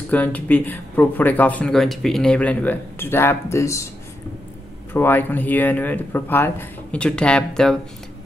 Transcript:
Going to be ProProtect option going to be enabled anyway. To tap this pro icon here anyway, the profile, you need to tap the